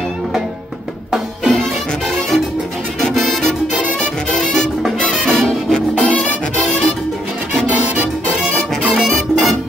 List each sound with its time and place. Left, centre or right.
1.5 s music: centre
8.4 s music: centre